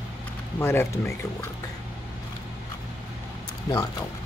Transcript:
Might have to make it work. No, I don't.